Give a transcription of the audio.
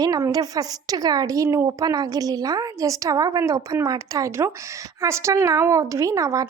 ನಮ್ಮದೇ ಫಸ್ಟ್ ಗಾಡಿ, ಇನ್ನೂ ಓಪನ್ ಆಗಿರಲಿಲ್ಲ. ಜಸ್ಟ್ ಅವಾಗ ಬಂದು ಓಪನ್ ಮಾಡ್ತಾಯಿದ್ರು. ಅಷ್ಟ್ರಲ್ಲಿ ನಾವು ಹೋದ್ವಿ. ನಾವು.